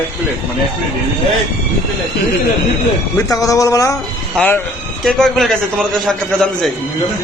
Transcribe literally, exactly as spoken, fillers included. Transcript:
এক প্লেট মানে এক প্লেট। মিথ্যা কথা বলবো না। আর কে কয়েক প্লেট আছে তোমার কাছে সাক্ষাৎকার জানতে চাই।